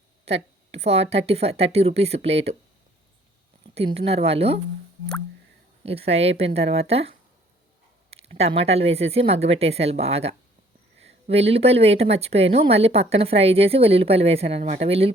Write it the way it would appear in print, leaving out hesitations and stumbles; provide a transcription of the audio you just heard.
35, 30 rupees plate. తింటున్నారు వాళ్ళు. ఇది ఫ్రై అయిపోయిన తర్వాత టమాటాలు వేసేసి మగ్గబెట్టేసేయాలి బాగా. వెల్లుల్లిపాయలు వేయటం మర్చిపోయాను, మళ్ళీ పక్కన ఫ్రై చేసి వెల్లుల్లిపాయలు వేసాను అనమాట. వెల్లుల్లి.